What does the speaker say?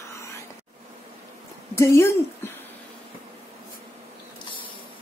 Do you...